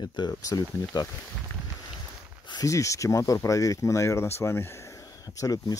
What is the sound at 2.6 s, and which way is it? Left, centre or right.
Speech, left.